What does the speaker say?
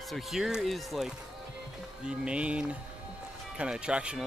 So here is like the main kind of attraction.